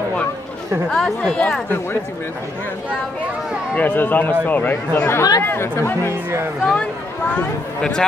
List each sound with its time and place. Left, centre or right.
0.8 s speech: centre
3.7 s speech: left
6.6 s speech: centre